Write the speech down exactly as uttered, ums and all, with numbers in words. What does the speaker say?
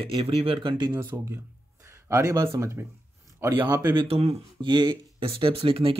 Everywhere continuous हो गया। आ रही बात समझ में? और यहाँ पे भी तुम ये स्टेप्स लिखने के।